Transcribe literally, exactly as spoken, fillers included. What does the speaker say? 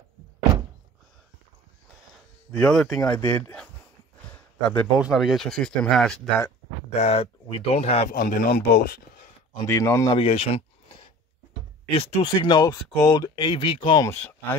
The other thing I did that the Bose navigation system has that that we don't have on the non-Bose, on the non-navigation, is two signals called A V comms. I